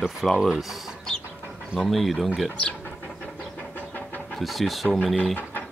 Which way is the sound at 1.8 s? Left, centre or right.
Centre.